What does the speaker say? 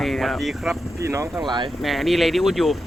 นี่นะครับ สวัสดีครับพี่น้องทั้งหลาย แหมนี่เลดี้อุดอยู่